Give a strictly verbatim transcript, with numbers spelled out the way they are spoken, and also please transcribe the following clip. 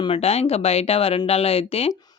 అనమాట. ఇంకా బయట వరండాలో అయితే.